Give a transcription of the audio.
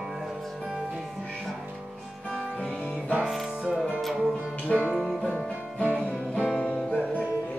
Die scheint wie Wasser und Leben, die Liebe.